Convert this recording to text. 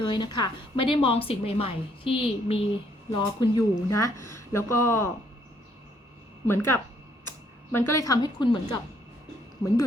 ยนะคะ ไม่ได้มองสิ่งใหม่ ๆ ที่มีรอคุณอยู่นะ แล้วก็ เหมือนกับ มันก็เลยทำให้คุณเหมือนกับ เหมือนหยุด